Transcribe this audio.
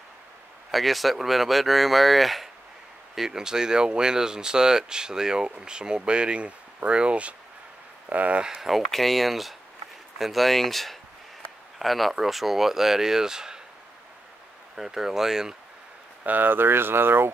I guess that would have been a bedroom area. You can see the old windows and such, the old, some more bedding, rails, old cans and things. I'm not real sure what that is. Right there laying. There is another old